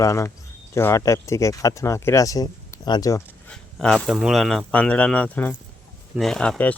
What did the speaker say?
જો આ ટાઈપથી કંઈક આથણા કર્યા છે. આ જો આ આપણે મૂળાના પાંદડાના આથણા ને આ પેસ્ટ.